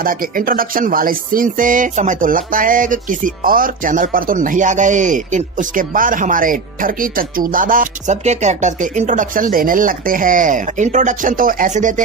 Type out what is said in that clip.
के इंट्रोडक्शन वाले सीन से समय तो लगता है कि किसी और चैनल पर तो नहीं आ गए। लेकिन उसके बाद हमारे ठरकी चच्चू दादा सबके कैरेक्टर के इंट्रोडक्शन देने लगते हैं। इंट्रोडक्शन तो ऐसे देते।